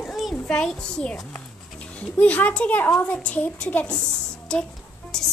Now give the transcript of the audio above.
Right here. We had to get all the tape to get stick to.